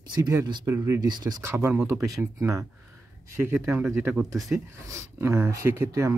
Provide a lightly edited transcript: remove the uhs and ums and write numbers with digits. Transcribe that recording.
Severe respiratory distress, খাবার মতো patient না, সেক্ষেত্রে আমরা যেটা করতেছি, সেক্ষেত্রে আমরা